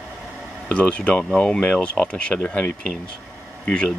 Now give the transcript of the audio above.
For those who don't know, males often shed their hemipenes, usually